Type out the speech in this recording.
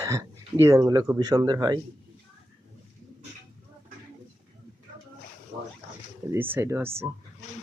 ডিজাইনগুলো খুবই সুন্দর হয়। এই সাইডেও আছে।